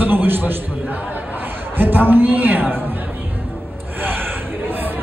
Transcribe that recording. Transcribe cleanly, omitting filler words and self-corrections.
Вышла, что ли? Это мне.